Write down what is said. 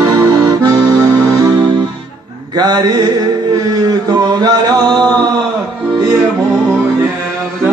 Горит уголек, ему не.